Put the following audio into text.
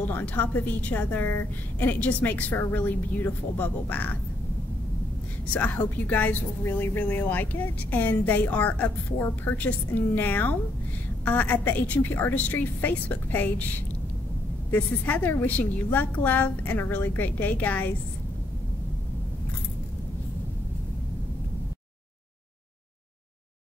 On top of each other, and it just makes for a really beautiful bubble bath. So I hope you guys really, really like it, and they are up for purchase now at the H&P Artistry Facebook page. This is Heather wishing you luck, love, and a really great day, guys.